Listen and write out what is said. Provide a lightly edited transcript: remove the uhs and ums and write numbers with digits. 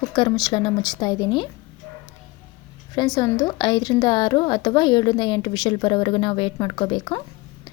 Cooker ಮುಚ್ಚಳನ್ನು ಮುಚ್ತಾ ಇದ್ದೀನಿ. Friends, ಒಂದು 5ರಿಂದ 6 ಅಥವಾ 7ರಿಂದ 8 ವಿಷಲ್ ಬರೋವರೆಗೂ ನಾವು ವೇಟ್ ಮಾಡ್ಕೋಬೇಕು.